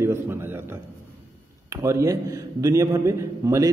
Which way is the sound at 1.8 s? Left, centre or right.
Centre.